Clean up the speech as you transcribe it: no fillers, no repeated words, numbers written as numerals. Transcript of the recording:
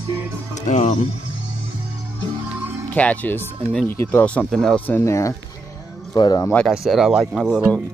catches, and then you could throw something else in there. But like I said, I like my little